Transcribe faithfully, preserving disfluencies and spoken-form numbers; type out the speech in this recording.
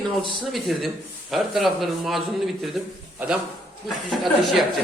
Alçısını bitirdim. Her tarafların macununu bitirdim. Adam bu küçücük ateşi yakacak.